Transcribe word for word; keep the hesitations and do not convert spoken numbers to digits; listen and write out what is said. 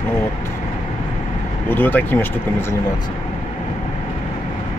Ну вот, буду вот такими штуками заниматься.